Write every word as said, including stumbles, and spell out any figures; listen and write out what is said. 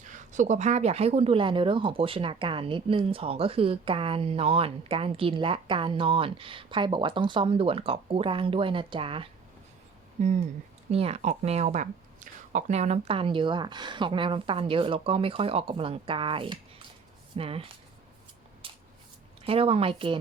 สุขภาพอยากให้คุณดูแลในเรื่องของโภชนาการนิดนึงสองก็คือการนอน การกินและการนอนไพ่บอกว่าต้องซ่อมด่วนกอบกู้ร่างด้วยนะจ๊ะ อืม เนี่ยออกแนวแบบ ออกแนวน้ำตาลเยอะอะออกแนวน้ำตาลเยอะแล้วก็ไม่ค่อยออกกำลังกายนะ ให้ระวังไมเกรน